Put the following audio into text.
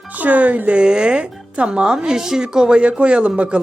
Şöyle tamam, yeşil kovaya koyalım bakalım.